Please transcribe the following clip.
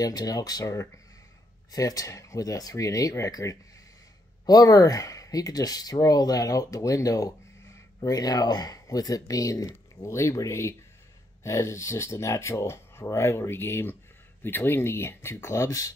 Edmonton Elks are fifth with a 3-8 record. However, you could just throw all that out the window right now with it being Labor Day, as it's just a natural rivalry game between the two clubs.